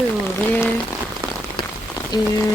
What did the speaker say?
토요일.